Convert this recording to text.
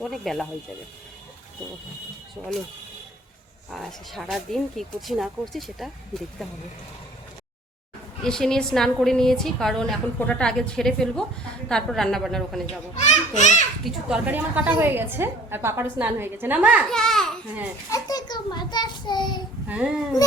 অনেক বেলা হয়ে যাবে। তো চলো, আর সারাদিন কী করছি না করছি সেটা দেখতে হবে। এসে নিয়ে স্নান করে নিয়েছি, কারণ এখন ফোঁটাটা আগে ছেড়ে ফেলবো, তারপর রান্না বান্নার ওখানে যাব। তো কিছু তরকারি আমার কাটা হয়ে গেছে, আর পাপারও স্নান হয়ে গেছে না মা? হ্যাঁ হ্যাঁ।